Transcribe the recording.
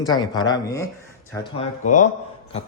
굉장히 바람이 잘 통할 것 같고.